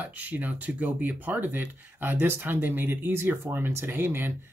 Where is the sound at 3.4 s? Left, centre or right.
Right.